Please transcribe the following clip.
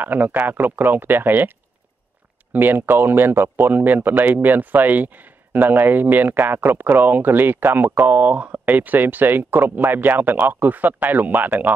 ក្នុងការគ្រប់គ្រងផ្ទះឃើញទេ មានកូនមានប្រពន្ធមានប្តីមានស្រីហ្នឹងហើយ មានការគ្រប់គ្រងកលីកម្មករអីផ្សេងផ្សេងគ្រប់បែបយ៉ាងទាំងអស់ គឺសុទ្ធតែលំបាកទាំងអស់។